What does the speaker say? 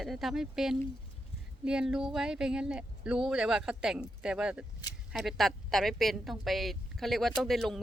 แต่ทำให้เป็น เรียนรู้ไว้เป็นงั้นแหละ รู้แต่ว่าเขาแต่งแต่ว่า ให้ไปตัดตัดไม่เป็นต้องไปเขาเรียกว่าต้องได้ลง